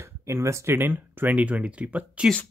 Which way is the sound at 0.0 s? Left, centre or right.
Right.